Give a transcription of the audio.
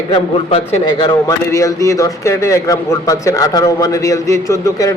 1 গ্রাম gold পাচ্ছেন 11 Omani Real দিয়ে, 10 ক্যারেটের 1 গ্রাম গোল্ড পাচ্ছেন 18 ওমানি রিয়াল দিয়ে, 14 ক্যারেট।